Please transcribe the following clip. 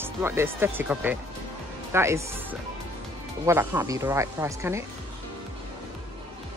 Like the aesthetic of it. That is, well, that can't be the right price, can it?